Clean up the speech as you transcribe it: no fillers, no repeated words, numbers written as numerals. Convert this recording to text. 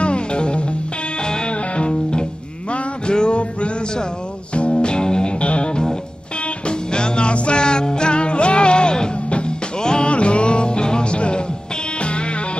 My girlfriend's house, and I sat down low on her front step.